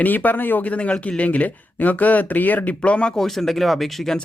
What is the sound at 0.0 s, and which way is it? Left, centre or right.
Speech, left.